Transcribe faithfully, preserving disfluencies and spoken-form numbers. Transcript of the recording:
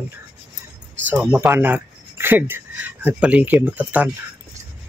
So mapanak nagpalengke matatan.